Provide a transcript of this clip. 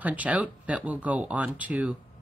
Punch out that will go onto